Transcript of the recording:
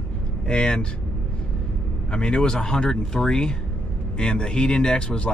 And I mean, it was 103 and the heat index was